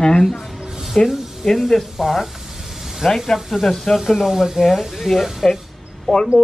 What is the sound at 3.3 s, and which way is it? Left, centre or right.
Speech, centre.